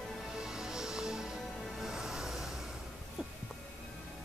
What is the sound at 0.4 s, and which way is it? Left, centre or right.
Music, centre.